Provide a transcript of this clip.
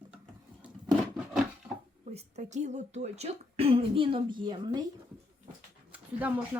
Ось такий лоточок, він об'ємний. Сюди можна